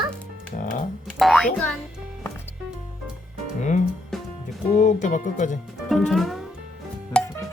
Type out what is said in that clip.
자, 이건 응. 이제 꾹 껴봐 끝까지. 천천히. 됐어.